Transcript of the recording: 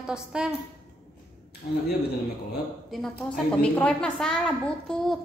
Toaster. Anak dia bisa microwave. Dina toaster tuh microwave mah salah butut.